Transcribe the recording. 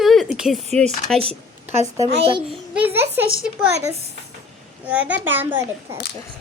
Kesiyor pastamızı. Ay, biz de seçtik bu arada. Bu arada ben böyle bir tane seçtim.